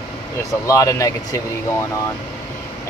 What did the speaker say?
There's a lot of negativity going on.